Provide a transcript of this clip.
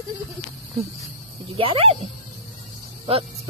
Did you get it? Whoops.